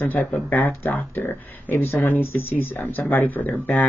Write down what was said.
Some type of back doctor. Maybe someone needs to see somebody for their back.